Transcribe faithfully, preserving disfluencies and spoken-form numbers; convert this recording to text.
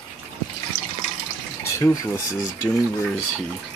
Toothless is doing, where is he?